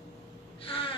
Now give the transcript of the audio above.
Hi.